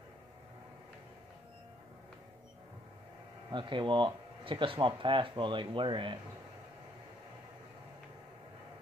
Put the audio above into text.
Okay, well, take a small pass, but like, where at?